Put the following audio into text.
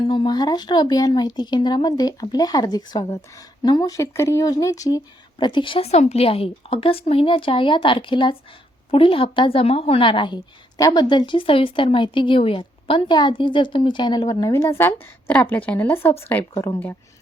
महाराष्ट्र अभियान माहिती केंद्रामध्ये आपले हार्दिक स्वागत. नमो शेतकरी योजनेची प्रतीक्षा संपली आहे. ऑगस्ट महिन्याच्या या तारखेलाच पुढील हप्ता जमा होणार आहे. त्याबद्दलची सविस्तर माहिती घेऊयात. पण त्याआधी जर तुम्ही चॅनलवर नवीन असाल तर आपल्या चॅनलला सबस्क्राईब करून घ्या.